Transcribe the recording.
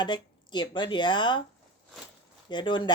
ได้เก็บแล้วเดี๋ยวโดนด่า